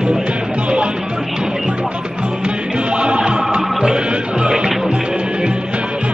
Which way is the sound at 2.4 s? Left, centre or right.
Right.